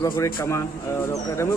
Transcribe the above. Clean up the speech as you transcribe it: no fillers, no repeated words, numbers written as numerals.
Kuri kamang, odokké édém.